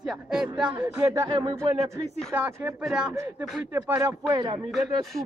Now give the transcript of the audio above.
Esta mierda es muy buena, explícita, ¿qué espera? Te fuiste para afuera, mi dedo es su.